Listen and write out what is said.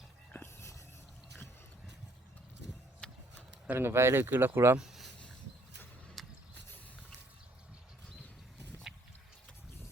பாருங்க, வயலுக்கு கீழே குளம்.